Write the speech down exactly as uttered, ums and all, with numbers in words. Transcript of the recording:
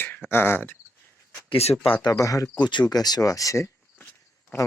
আর কিছু পাতাবাহার কচু গাছও আছে।